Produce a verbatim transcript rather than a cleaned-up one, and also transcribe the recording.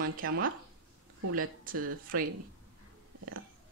ማንኪያ ማር፣ ሁለት ፍሬ።